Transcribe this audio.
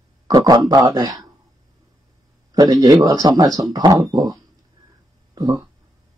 ក៏គាត់បើដែរ ក៏និយាយว่าសមហេតុសមផលព្រោះ។